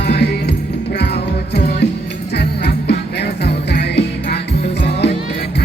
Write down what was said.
เราชนชั้นหลังฟังแล้วเศร้าใจอนุสรณ์เตือน